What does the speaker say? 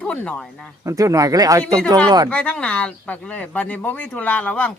ทุนหน่อยนะ มันทุนหน่อยก็เลยเอาตรงๆโลด ไปทางหน้าไปเลยบัดนี้บ่มีธุระระวัง